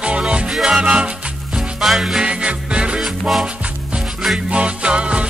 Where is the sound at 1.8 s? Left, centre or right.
Centre.